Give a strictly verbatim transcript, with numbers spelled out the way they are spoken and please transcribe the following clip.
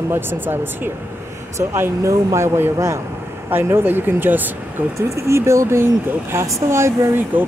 Much since I was here. So I know my way around. I know that you can just go through the E building, go past the library, go